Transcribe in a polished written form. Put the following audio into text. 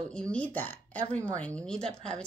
You need that every morning. You need that private